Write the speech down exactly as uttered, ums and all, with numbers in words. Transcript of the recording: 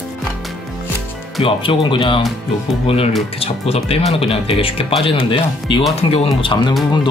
이 앞쪽은 그냥 이 부분을 이렇게 잡고서 빼면 그냥 되게 쉽게 빠지는데요. 이거 같은 경우는 뭐 잡는 부분도